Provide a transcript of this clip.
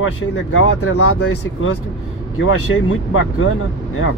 Eu achei legal atrelado a esse cluster, que eu achei muito bacana, né?